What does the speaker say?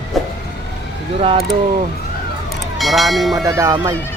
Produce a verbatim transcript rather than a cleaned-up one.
Sigurado maraming madadamay.